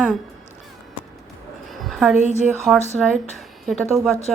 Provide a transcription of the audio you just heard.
হ্যাঁ, আর এই যে হর্স রাইড, এটাতেও বাচ্চা।